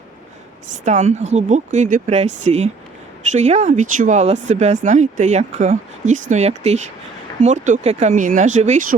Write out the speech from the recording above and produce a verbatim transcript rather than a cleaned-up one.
Стан глибокої депресії, що я відчувала себе, знаєте, як е, дійсно як той muerto que camina, живий, що.